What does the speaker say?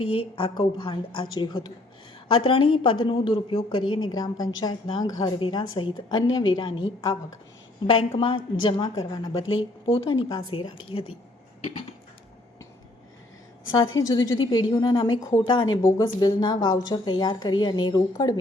આ કૌભાંડ આચર્યું હતું. આ ત્રણેય પદનો દુરુપયોગ કરી અને ગ્રામ પંચાયતના ઘર વેરા સહિત અન્ય વેરાની આવક બેંકમાં જમા કરવાના બદલે પોતાની પાસે રાખી હતી. સાથે જુદી જુદી પેઢીઓના નામે ખોટા અને બોગસ બિલના વાઉચર તૈયાર કરી અને રોકડ.